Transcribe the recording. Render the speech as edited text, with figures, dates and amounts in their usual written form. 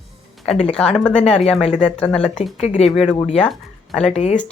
കണ്ടില്ലേ, കാണുമ്പോൾ തന്നെ അറിയാമല്ലോ ഇത് എത്ര നല്ല തിക്ക് ഗ്രേവിയോട് കൂടിയ നല്ല ടേസ്റ്റി.